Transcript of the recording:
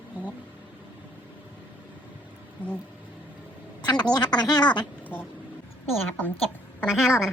ทำแบบนี้นะครับประมาณ5รอบนะ นี่นะครับผมเก็บประมาณ5รอบแล้วนะ